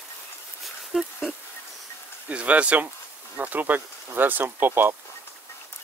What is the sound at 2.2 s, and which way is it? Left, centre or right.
Speech, right.